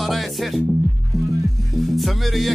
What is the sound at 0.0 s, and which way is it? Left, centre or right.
Music, centre.